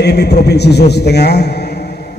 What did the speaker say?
PMI Provinsi Sulawesi Tengah.